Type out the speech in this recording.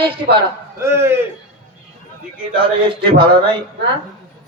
ST भाडा. Ticket अरे ST भाडा नाही. हा?